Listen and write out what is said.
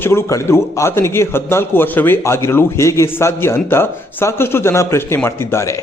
ವರ್ಷಗಳು ಕಳೆದರೂ ಆತನಿಗೆ 14 ವರ್ಷವೇ ಆಗಿರಲು ಹೇಗೆ ಸಾಧ್ಯ ಅಂತ ಸಾಕಷ್ಟು ಜನ ಪ್ರಶ್ನೆ ಮಾಡ್ತಿದ್ದಾರೆ.